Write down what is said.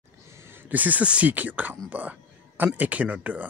This is a sea cucumber, an echinoderm.